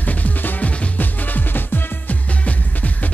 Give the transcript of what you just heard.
(no speech)